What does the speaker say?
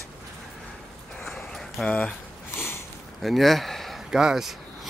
And yeah, guys,